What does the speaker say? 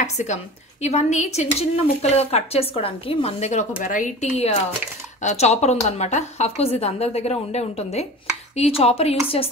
Capsicum ఇవన్నీ చిన్న చిన్న ముక్కలుగా కట్ చేసుకోవడానికి మన దగ్గర ఒక వెరైటీ చాపర్ ఉందన్నమాట. అఫ్కోర్స్ ఇది అందరి దగ్గర ఉండే ఉంటుంది. ఈ చాపర్ యూస్ చేస్తే.